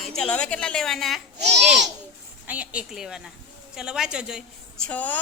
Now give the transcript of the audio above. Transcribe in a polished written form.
ચલો, હવે કેટલા લેવાના? એક. અહીંયા એક લેવાના. ચલો, વાંચો જોઈ. છ.